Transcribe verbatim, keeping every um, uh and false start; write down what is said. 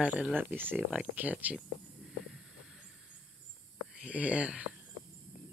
And let me see if I can catch him. Yeah.